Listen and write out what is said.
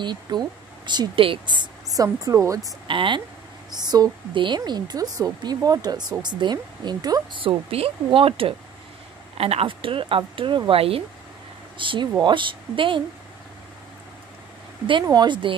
She takes some clothes and soak them into soapy water, soaks them into soapy water, and after a while she wash them. Then wash them.